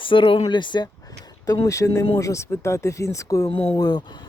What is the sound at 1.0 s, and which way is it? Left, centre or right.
Speech, left.